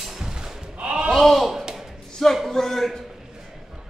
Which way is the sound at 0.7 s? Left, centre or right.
Right.